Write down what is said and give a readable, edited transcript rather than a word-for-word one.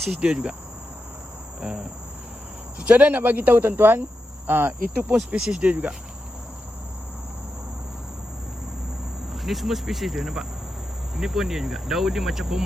Dia juga. Secara nak bagi tahu tuan-tuan, itu pun spesies dia juga. Ni semua spesies dia, nampak? Ini pun dia juga. Daun dia macam.